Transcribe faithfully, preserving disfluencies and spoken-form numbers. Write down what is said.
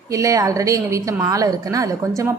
இல்லை ஆல்ரெடி எங்கள் வீட்டில் மாலை இருக்குன்னா அதில் கொஞ்சமாக.